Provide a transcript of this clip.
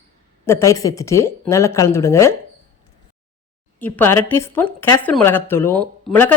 இந்த தயிர் சேர்த்துட்டு நல்லா கலந்து விடுங்க. இப்போ அரை டீஸ்பூன் காஷ்மீர் மிளகாத்தூளும் மிளகாய்.